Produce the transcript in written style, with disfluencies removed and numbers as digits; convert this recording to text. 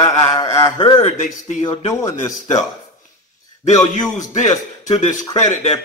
I heard they still doing this stuff. They'll use this to discredit their